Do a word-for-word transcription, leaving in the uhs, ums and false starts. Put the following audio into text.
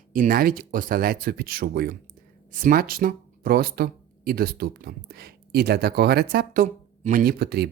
і навіть оселедцю під шубою. Смачно, просто і доступно. І для такого рецепту мені потрібно.